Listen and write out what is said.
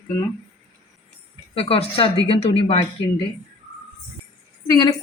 ഇപ്പോൾ കുറച്ചധികം തുണി ബാക്കിയുണ്ട്. ഇതിങ്ങനെ.